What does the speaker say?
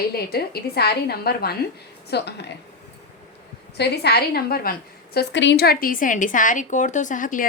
Highlight. ఇది sari number 1. So ఇది sari number 1. So screen shot తీసేయండి, శారీ కోడ్తో సహా క్లియర్.